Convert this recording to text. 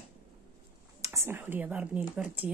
اسمحوا لي ضربني البرد.